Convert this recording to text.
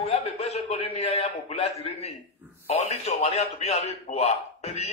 Ya mẹ voice recording ni ya mobilize rre ni. Ọ lift ọmwa ne iran tobọ iran vbe gbua, but